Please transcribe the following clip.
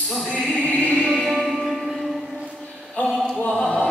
Subir a um